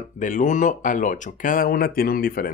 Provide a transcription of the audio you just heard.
Del 1 al 8. Cada una tiene un diferente.